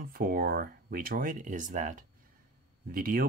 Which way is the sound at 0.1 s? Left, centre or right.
Right.